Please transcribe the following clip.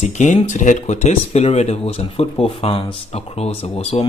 Again to the headquarters, fellow Red Devils and football fans across the world. So.